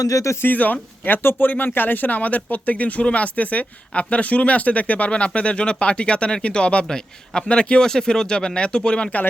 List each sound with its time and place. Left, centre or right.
0.2 s speech: left
0.4 s speech: left